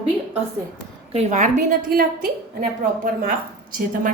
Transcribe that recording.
બી હશે, કંઈ વાર બી નથી લાગતી અને આ પ્રોપર માપ છે તમારે.